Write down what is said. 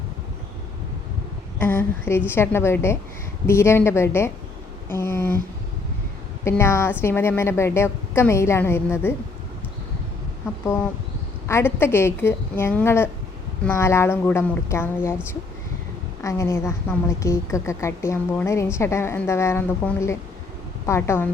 രജിഷേട്ടന്റെ birthday, ധീരവിന്റെ birthday, പിന്നെ ശ്രീമതി അമ്മേന്റെ birthday ഒക്കെ മെയ്യിലാണ് വരുന്നത്. അപ്പോൾ അടുത്ത കേക്ക് ഞങ്ങൾ നാലാളും കൂടെ മുറിക്കാമെന്ന് വിചാരിച്ചു. അങ്ങനെ ഇതാ നമ്മൾ കേക്കൊക്കെ കട്ട് ചെയ്യാൻ പോവാണ്. രജിഷേട്ടൻ എന്താ വേറെ എന്തോ ഫോണിൽ പാട്ടോ.